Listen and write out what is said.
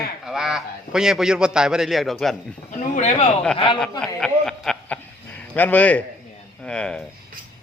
ว่า พ่อใหญ่ประยุทธ์บ่ตายบ่ได้เรียกดอกเพื่อน มันรู้ไหนเปล่าหารถมาให้ แม่นเว้ยเออ